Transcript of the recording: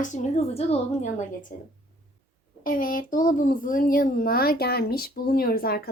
Şimdi hızlıca dolabın yanına geçelim. Evet, dolabımızın yanına gelmiş bulunuyoruz arkadaşlar.